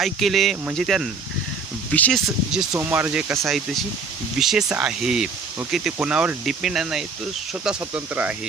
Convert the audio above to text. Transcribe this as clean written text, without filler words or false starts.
काय केले म्हणजे त्या विशेष जे सोमवार जे कसं आहे तशी विशेष आहे. ओके, ते कोणावर डिपेंड नाही, तो स्वतः स्वतंत्र आहे.